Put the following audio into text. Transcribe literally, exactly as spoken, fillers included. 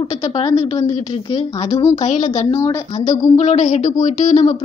கூட்டத்தை பறந்துகிட்டு வந்துகிட்டு இருக்கு. அதுவும் கையில கன்னோட. அந்த கும்பலோட ஹெட் போயிட்டு நம்ம.